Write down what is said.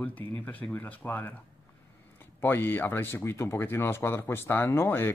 Voltini per seguire la squadra. Poi avrai seguito un pochettino la squadra quest'anno e